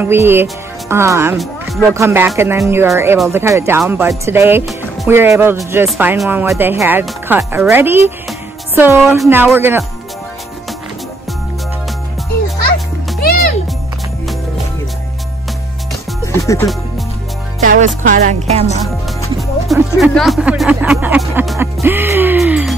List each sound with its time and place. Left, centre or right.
0.0 s speech: centre
13.2 s music: left
16.4 s speech: centre
17.6 s music: right
19.2 s speech: centre